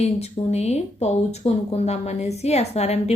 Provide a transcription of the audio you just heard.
ఎంచుకుని పౌచ్ కొనుక్కుందాం అనేసి SRMT.